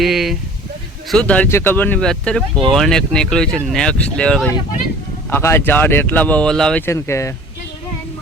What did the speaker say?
શું ધારી છે ખબર નહીં ભાઈ. અત્યારે પવન એક નીકળ્યું છે નેક્સ્ટ લેવલ ભાઈ. આખા ઝાડ એટલા બહુ ઓલાવે છે ને કે.